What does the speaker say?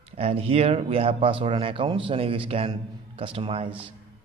And here we have password and accounts, and you guys can customize.